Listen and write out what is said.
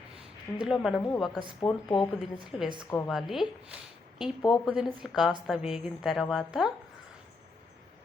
ఇందులో మనము ఒక స్పూన్ పోపు దినుసులు వేసుకోవాలి. ఈ పోపు దినుసులు కాస్త వేగిన తర్వాత.